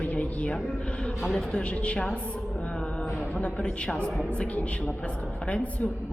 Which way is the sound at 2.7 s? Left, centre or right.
Left.